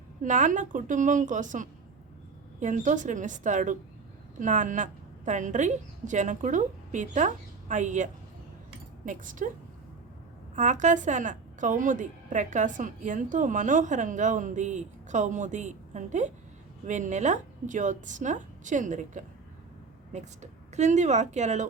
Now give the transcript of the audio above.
నాన్న కుటుంబం కోసం ఎంతో శ్రమిస్తాడు. నాన్న తండ్రి, జనకుడు, పిత, అయ్య. నెక్స్ట్, ఆకాశాన కౌముది ప్రకాశం ఎంతో మనోహరంగా ఉంది. కౌముది అంటే వెన్నెల, జ్యోత్స్న, చంద్రిక. నెక్స్ట్, క్రింది వాక్యాలలో